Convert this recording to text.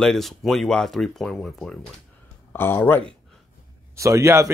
Latest OneUI 3.1.1. Alrighty. So you have